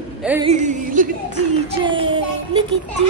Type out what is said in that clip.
Hey, look at DJ. Look at